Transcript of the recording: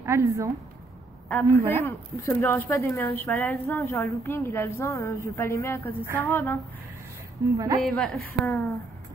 Alezan. Après, voilà. Ça me dérange pas d'aimer un cheval alezan, genre Looping, il est alezan, je vais pas l'aimer à cause de sa robe. Hein. Donc voilà. Mais enfin.